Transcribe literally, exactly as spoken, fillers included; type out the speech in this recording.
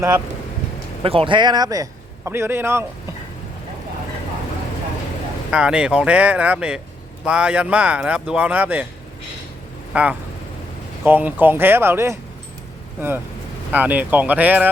นะครับ เป็นของแท้นะครับนี่เอานี่ก่อนดิน้อง อ่านี่ของแท้นะครับนี่ปลายันมานะครับดูเอานะครับนี่ อ้าว กล่องกล่องแท้เปล่าดิ เอออ่านี่กล่องกระแท้นะครับ